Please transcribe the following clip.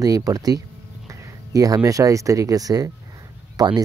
नहीं पड़ती। ये हमेशा इस तरीके से पानी।